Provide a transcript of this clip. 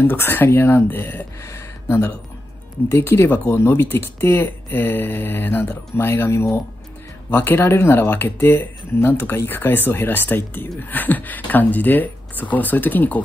んどくさがり屋なんで、なんだろう。できればこう伸びてきて、なんだろう、前髪も分けられるなら分けて、なんとか行く回数を減らしたいっていう感じで、そういう時にこう。